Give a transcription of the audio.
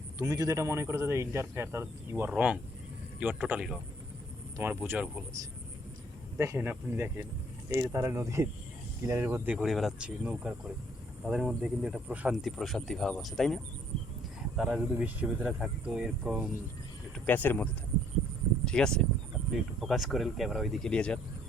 তুমি যদি এটা মনে করো যে ইন্টারফেয়ার, তাহলে you are wrong, you are totally wrong. তোমার বোঝার ভুল আছে। দেখেন, আপনি দেখেন, এই যে তারা নদীর কিনারের মধ্যে ঘুরে বেড়াচ্ছে নৌকার করে, তাদের মধ্যে কিন্তু একটা প্রশান্তি প্রশান্তি ভাব আছে, তাই না? তারা যদি বিশ্ববিদ্যালয়ে থাকতো, এরকম একটু প্যাচের মধ্যে থাকতো, ঠিক আছে? আপনি একটু ফোকাস করেন, ক্যামেরা ওইদিকে নিয়ে যান।